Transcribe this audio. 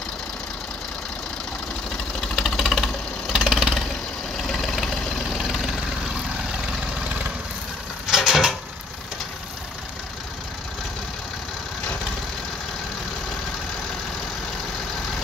(no speech)